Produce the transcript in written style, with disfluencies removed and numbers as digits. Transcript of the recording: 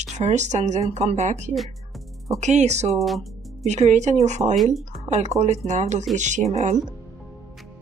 First and then come back here. Okay, so we create a new file. I'll call it nav.html.